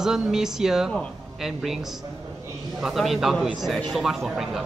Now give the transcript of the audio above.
Doesn't miss here and brings Buttermee down to his sash. So much for Frank.